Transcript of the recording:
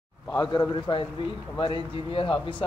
पाक अरब रिफाइनरी, हमारे इंजीनियर हाफिज।